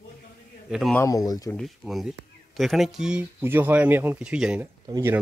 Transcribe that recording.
এটা মা মঙ্গলচণ্ডীর মন্দির। তো এখানে কি পুজো হয় আমি এখন কিছুই জানি না, তো আমি জেনে।